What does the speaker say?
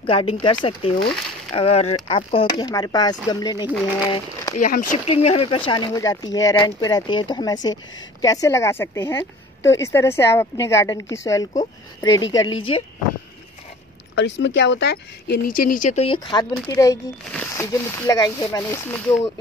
Gardening कर सकते हो। अगर आप कहो कि हमारे पास गमले नहीं हैं या हम शिफ्टिंग में हमें परेशानी हो जाती है, रेंट पे रहते हैं, तो हम ऐसे कैसे लगा सकते हैं, तो इस तरह से आप अपने गार्डन की सॉइल को रेडी कर लीजिए। और इसमें क्या होता है, ये नीचे नीचे तो ये खाद बनती रहेगी। ये जो मिट्टी लगाई है मैंने, इसमें जो